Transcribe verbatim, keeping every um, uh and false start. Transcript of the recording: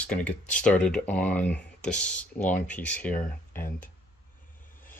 Just gonna get started on this long piece here and.